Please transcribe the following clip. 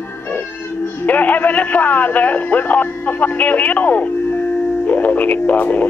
Your heavenly Father will also forgive you. Your heavenly Father will